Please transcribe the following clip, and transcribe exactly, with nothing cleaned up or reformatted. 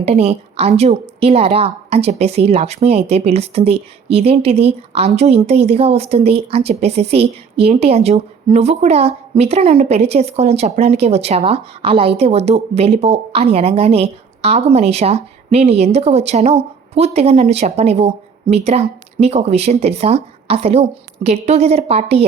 వెంటనే అంజు ఇలా రా అని చెప్పేసి లక్ష్మి అయితే పిలుస్తుంది. ఇదేంటిది అంజు ఇంత ఇదిగా వస్తుంది అని చెప్పేసేసి, ఏంటి అంజు నువ్వు కూడా మిత్ర నన్ను పెళ్లి చేసుకోవాలని చెప్పడానికే వచ్చావా? అలా అయితే వద్దు వెళ్ళిపో అని అనగానే, ఆగు మనీషా, నేను ఎందుకు వచ్చానో పూర్తిగా నన్ను చెప్పనివ్వు. మిత్ర నీకు ఒక విషయం తెలుసా? అసలు get together party.